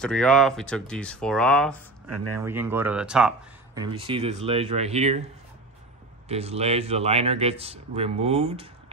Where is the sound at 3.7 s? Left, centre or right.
Centre.